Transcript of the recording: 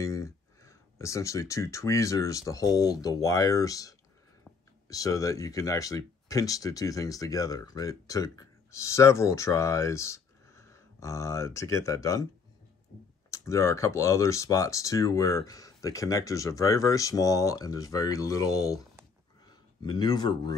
Essentially two tweezers to hold the wires so that you can actually pinch the two things together. It took several tries to get that done. There are a couple other spots too where the connectors are very, very small and there's very little maneuver room.